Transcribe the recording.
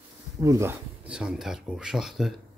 Burada sanitar qovşaqdır.